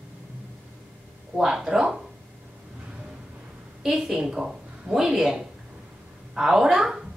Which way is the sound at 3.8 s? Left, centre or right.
Centre.